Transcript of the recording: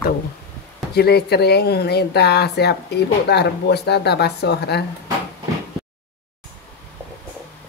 Tu. Cili kering ni dah siap ibu dah rebus dah, dah basuh dah.